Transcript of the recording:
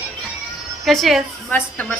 कशी आहेस? मस्त मस्त.